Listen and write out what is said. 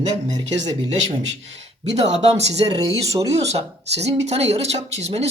Merkezle birleşmemiş. Bir de adam size R'yi soruyorsa sizin bir tane yarıçap çizmeniz